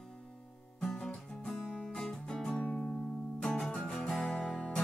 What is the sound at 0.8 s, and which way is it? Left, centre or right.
Music, centre.